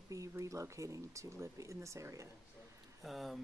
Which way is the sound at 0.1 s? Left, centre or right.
Right.